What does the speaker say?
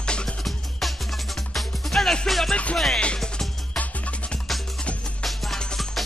LSD, a big play.